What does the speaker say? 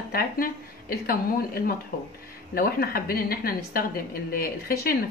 بتاعتنا الكمون المطحون. لو إحنا حابين ان إحنا نستخدم الخشن.